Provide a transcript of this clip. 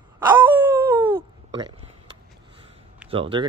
Oh! Okay. So they're